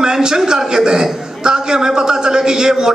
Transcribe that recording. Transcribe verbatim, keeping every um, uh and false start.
Mention करके दें ताकि हमें पता चले कि ये वोट।